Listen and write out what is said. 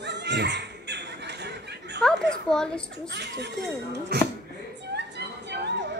How this ball is too sticky on me.